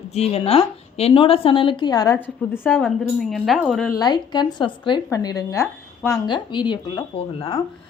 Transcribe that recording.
ஜீவனா. என்னோட சேனலுக்கு யாராச்சும் புதுசாக வந்திருந்தீங்கன்னா ஒரு like and subscribe பண்ணிடுங்க. வாங்க வீடியோக்குள்ளே போகலாம்.